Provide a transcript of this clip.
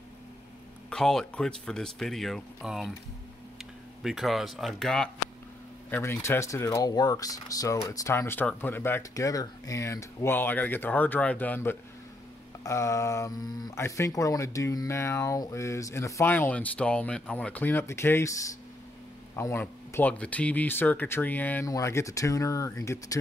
Call it quits for this video, because I've got everything tested. It all works. So it's time to start putting it back together. And, well, I got to get the hard drive done, but I think what I want to do now is, in the final installment, I want to clean up the case. I want to plug the TV circuitry in when I get the tuner and get the tuner.